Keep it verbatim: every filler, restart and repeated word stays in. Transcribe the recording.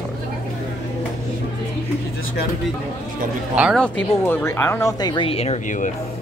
You just gotta be. You just gotta be calm. I don't know if people will. Re- I don't know if they re-interview if.